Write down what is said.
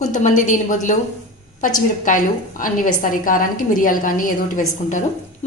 కొంతమంది దీని బదులు పచ్చిమిరపకాయలు అన్నీ వేస్తారు. ఈ కారానికి మిరియాలు కానీ ఏదో ఒకటి వేసుకుంటారు.